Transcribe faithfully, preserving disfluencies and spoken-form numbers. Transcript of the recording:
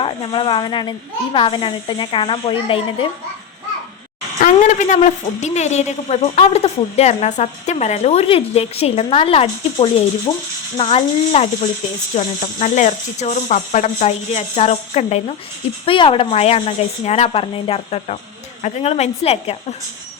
നമ്മളെ വാവനാണ്, ഈ വാവനാണ് കേട്ടോ ഞാൻ കാണാൻ പോയിണ്ടായിരുന്നത്. അങ്ങനെ പിന്നെ നമ്മളെ ഫുഡിന്റെ ഏരിയയിലേക്ക് പോയപ്പോൾ അവിടുത്തെ ഫുഡ് പറഞ്ഞാൽ സത്യം പറയാലോ ഒരു രക്ഷയില്ല. നല്ല അടിപൊളി എരിവും നല്ല അടിപൊളി ടേസ്റ്റുമാണ് കേട്ടോ. നല്ല ഇറച്ചിച്ചോറും പപ്പടം തൈര് അച്ചാറൊക്കെ ഉണ്ടായിരുന്നു. ഇപ്പോഴും അവിടെ മഴ എന്നാ ഗൈസ് ഞാനാ പറഞ്ഞതിന്റെ അർത്ഥം കേട്ടോ. അതൊക്കെ നിങ്ങൾ മനസ്സിലാക്കുക.